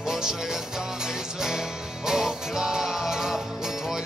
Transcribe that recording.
Boljše je da ne izvem. O Klara, v tvoji.